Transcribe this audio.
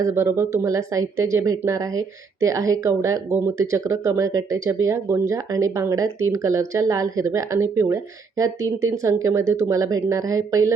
त्याचबरोबर तुम्हाला साहित्य जे भेटणार आहे ते आहे कवड्या, गोमती चक्र, कमळगट्ट्याच्या बिया, गोंजा आणि बांगड्या 3 कलरच्या, लाल, हिरव्या आणि पिवळ्या, ह्या 3-3 संख्येमध्ये तुम्हाला भेटणार आहे. पहिलं.